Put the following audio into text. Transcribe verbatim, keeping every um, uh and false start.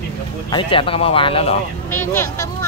อันนี้แจกตั้งแต่เมื่อวานแล้วเหรอ ไม่แจกตั้งแต่เมื่อว